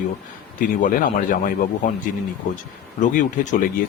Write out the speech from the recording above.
তিনি বলেন, আমার জামাইবাবু হন যিনি নিখোঁজ। রোগী উঠে চলে গিয়ে।